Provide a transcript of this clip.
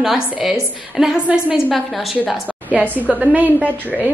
Nice it is, and it has the most amazing balcony. I'll show you that as well. Yeah, so you've got the main bedroom.